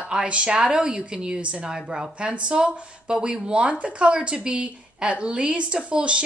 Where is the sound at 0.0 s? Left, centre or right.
Right.